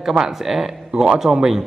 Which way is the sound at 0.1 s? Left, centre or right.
Centre.